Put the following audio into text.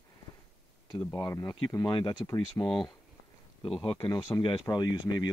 to the bottom. Now keep in mind that's a pretty small little hook. I know some guys probably use maybe